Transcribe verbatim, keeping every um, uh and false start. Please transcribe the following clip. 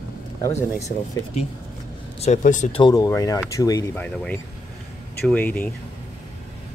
That was a nice little fifty. So it puts the total right now at two eighty, by the way. two eighty.